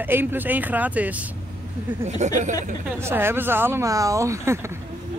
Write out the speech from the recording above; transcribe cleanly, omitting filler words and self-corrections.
1 plus 1 gratis. Ze hebben ze allemaal.